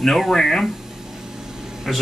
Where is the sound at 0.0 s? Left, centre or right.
Centre.